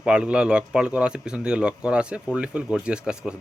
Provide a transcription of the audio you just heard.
পার্লগুলো lock pearl করা আছে, পিছন দিকে লক করা আছে, fully full gorgeous কাজ করা আছে।